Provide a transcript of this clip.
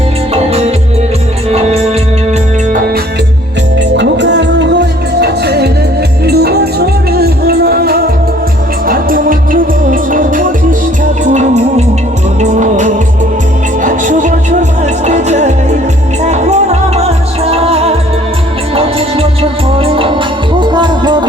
খোকার হয়েছে ছেলে 2 বছর হলো, আর তো মাত্র বছর 25 ঠাকুর মুখ হলো। 100 বছর বাঁচতে চাই, এখন আমার 60, 25 বছর পরে খোকার হবে।